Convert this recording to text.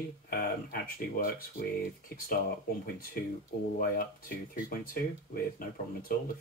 Actually works with Kicstart 1.2 all the way up to 3.2 with no problem at all.